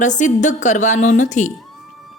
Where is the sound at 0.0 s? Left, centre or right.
Left.